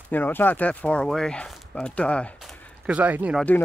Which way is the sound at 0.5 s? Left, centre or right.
Left.